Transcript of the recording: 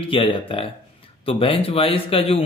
किया जाता है। तो बेंच वाइज का जो